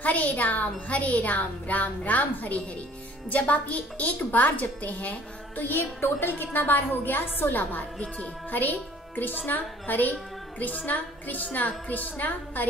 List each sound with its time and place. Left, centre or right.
0.0 s speech: left
5.6 s a woman's voice: left
9.5 s music: left